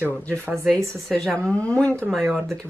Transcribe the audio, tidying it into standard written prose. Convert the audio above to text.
De fazer isso seja muito maior do que